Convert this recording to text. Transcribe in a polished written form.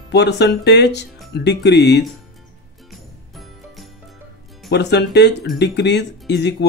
Percentage decrease is equal.